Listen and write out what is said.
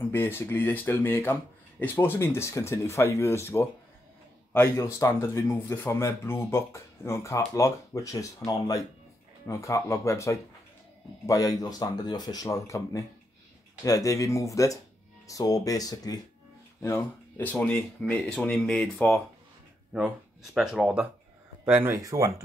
And basically, they still make them. It's supposed to have been discontinued 5 years ago. Ideal Standard removed it from their Blue Book, you know, catalogue, which is an online, you know, catalogue website by Ideal Standard, the official company. Yeah, they removed it. So basically, you know, it's only made for, you know, special order. But anyway, if you want to.